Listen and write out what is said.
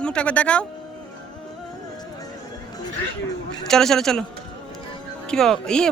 মুখটা একবার দেখাও। চলো চলো চলো। কি বাবা ইয়ে।